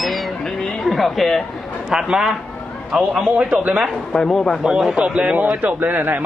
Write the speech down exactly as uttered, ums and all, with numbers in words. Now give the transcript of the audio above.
ไม่มี โอเค ถัดมา เอาเอาโม่ให้จบเลยไหม ไปโม่ไป โม่ให้จบเลยโม่ให้จบเลยไหนๆ